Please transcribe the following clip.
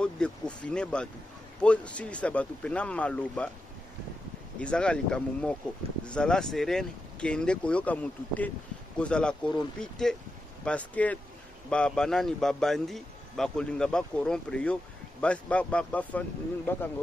Odéconfiner bato mpo silisa bato mpena maloba, ezaka likambo moko: zala sereine, kende koyoka mutu te, kozala corrompu te, parce que banani babandi bakolinga bacorrompre yo, bakanga.